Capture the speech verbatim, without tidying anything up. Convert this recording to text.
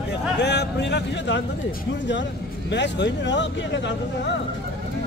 प्रियंका किसे ध्यान तो नहीं क्यों नहीं ध्यान मैच कोई नहीं रहा क्या क्या ध्यान करते। हाँ।